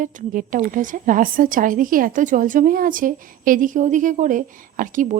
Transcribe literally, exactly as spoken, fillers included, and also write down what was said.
গেটটা উঠেছে। রাস্তার চারিদিকে এত জল জমে আছে এদিকে ওদিকে করে, আর কি।